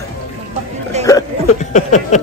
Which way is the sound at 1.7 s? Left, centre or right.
Left.